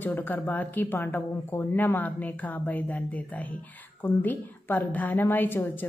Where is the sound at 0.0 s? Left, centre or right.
Left.